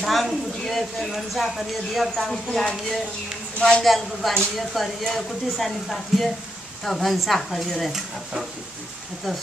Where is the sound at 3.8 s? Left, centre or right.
Centre.